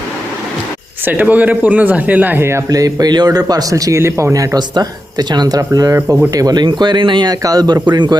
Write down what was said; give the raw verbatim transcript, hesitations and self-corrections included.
Setup वगैरे पूर्ण झालेला आहे. आपले पहिली ऑर्डर पार्सलची गेली पावणे आठ वाजता. त्याच्यानंतर आपल्याला बघू टेबल. इन्क्वायरी नाही आहे, काल भरपूर इन्क्वायरी.